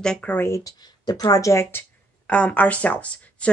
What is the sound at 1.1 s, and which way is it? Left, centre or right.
Speech, left.